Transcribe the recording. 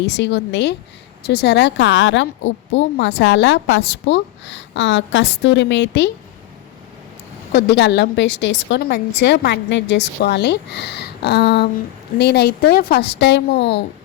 స్పైసీగా ఉంది. చూసారా, కారం, ఉప్పు, మసాలా, పసుపు, కస్తూరి మేతి, కొద్దిగా అల్లం పేస్ట్ వేసుకొని మంచిగా మ్యాగ్నేట్ చేసుకోవాలి. నేనైతే ఫస్ట్ టైము.